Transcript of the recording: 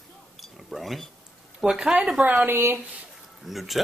A brownie? What kind of brownie? Nutella.